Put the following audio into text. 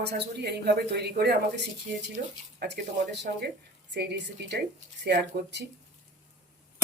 শাশুড়ি এইভাবে তৈরি করে আমাকে শিখিয়েছিল, আজকে তোমাদের সঙ্গে সেই রেসিপিটাই শেয়ার করছি।